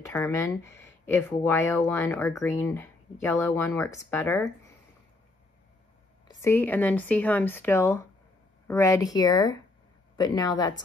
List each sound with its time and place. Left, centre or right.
0.1 s speech: centre
6.2 s speech: centre